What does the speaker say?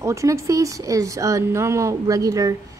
Alternate face is a normal, regular.